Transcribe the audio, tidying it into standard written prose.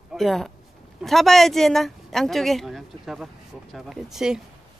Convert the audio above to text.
야, 잡아야지, 해나. 양쪽에. 잡아. 양쪽 잡아. 꼭 잡아. 그치.